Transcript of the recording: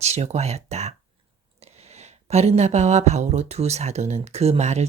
치려고 하였다. 바르나바와 바오로 두 사도는 그 말을